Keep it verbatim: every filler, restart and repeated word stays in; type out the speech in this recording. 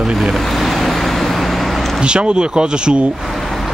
Da vedere. Diciamo due cose su.